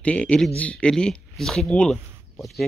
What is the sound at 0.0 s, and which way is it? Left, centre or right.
Speech, left.